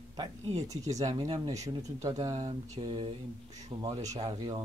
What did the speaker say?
بعد این یه تیکه زمینم نشونتون دادم که این شمال شرقی.